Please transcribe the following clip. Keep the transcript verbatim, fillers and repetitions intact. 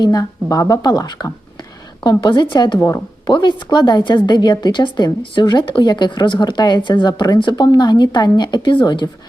Баба Палажка. Композиція твору. Повість складається з дев'яти частин, сюжет у яких розгортається за принципом нагнітання епізодів.